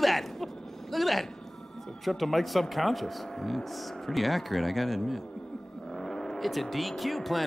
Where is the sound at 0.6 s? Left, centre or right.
Centre.